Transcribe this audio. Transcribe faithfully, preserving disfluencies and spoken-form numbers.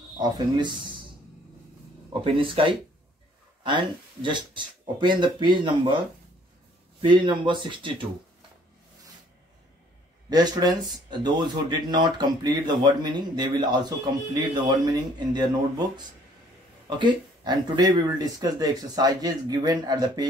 Of English Open Sky, and just open the page number, page number sixty-two. Dear students, those who did not complete the word meaning, they will also complete the word meaning in their notebooks. Okay, and today we will discuss the exercises given at the page.